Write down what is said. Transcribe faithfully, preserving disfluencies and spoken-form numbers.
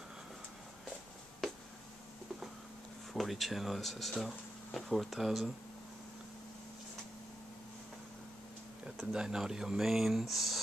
forty channel S S L, four thousand. Got the Dynaudio mains.